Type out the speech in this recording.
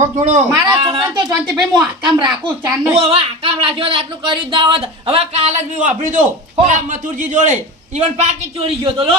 થોડો. મારા છોકરાને તો શાંતિભાઈ હું હાકામ રાખું ચાંદ. હું હવે આકામ રાખ્યો હોત, આટલું કર્યું જ ના હોત. હવે કાલ જ મેં વાપરી દો પેલા મથુરજી જોડે, ઈવન પાકીટ ચોરી ગયો તો લો.